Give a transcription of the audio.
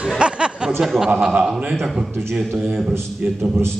Proč jako ha, ha, ha? No ne, tak protože to je prostě,